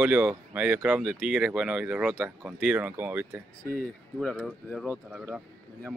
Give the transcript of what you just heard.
Julio, medio scrum de Tigres, bueno, y derrota con tiro, ¿no? ¿Cómo viste? Sí, dura derrota, la verdad. Veníamos